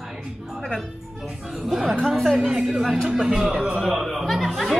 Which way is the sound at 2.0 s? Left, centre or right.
Centre.